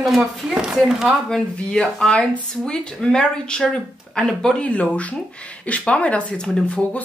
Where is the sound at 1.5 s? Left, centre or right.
Left.